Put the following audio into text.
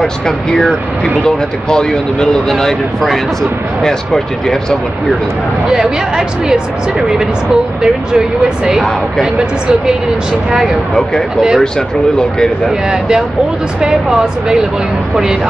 Come here, people don't have to call you in the middle of the night in France and ask questions. You have someone here to... Yeah, we have actually a subsidiary that is called Behringer USA. Ah, okay. And that is located in Chicago. Okay, well, very centrally located then. Yeah, they have all the spare parts available in 48